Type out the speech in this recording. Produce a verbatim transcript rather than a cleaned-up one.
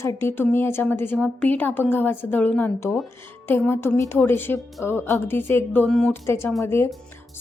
साठी तुम्ही याच्यामध्ये जेव्हा पीठ आपण गव्हाचं दळून आणतो तेव्हा तुम्ही थोडेसे अगदीच एक दोन मूठ त्याच्यामध्ये.